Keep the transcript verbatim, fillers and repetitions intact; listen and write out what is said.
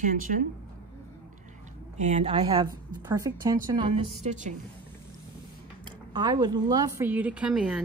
Tension, and I have perfect tension on this stitching. I would love for you to come in.